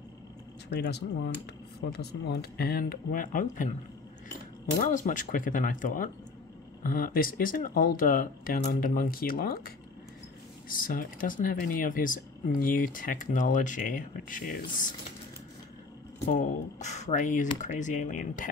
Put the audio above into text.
3 doesn't want, 4 doesn't want, and we're open. Well, that was much quicker than I thought. This is an older Downunda Monkey lock, so it doesn't have any of his new technology, which is all crazy, crazy alien tech.